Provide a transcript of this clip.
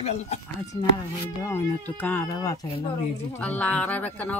হাসিনারে হই দে, অইনত্তু আঁরে বাঁচাইবাল্লা। আল্লাহ আঁরারে এক্কানা।